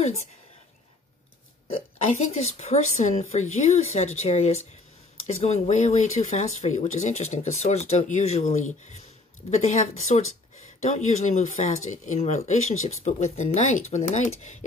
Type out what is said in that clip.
I think this person for you, Sagittarius, is going way, way too fast for you, which is interesting because swords don't usually, but they have, the swords don't usually move fast in relationships, but with the Knight, when the Knight